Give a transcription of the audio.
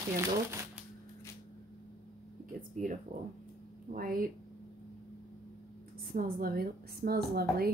Sandal. It gets beautiful. White. Smells lovely. Smells lovely.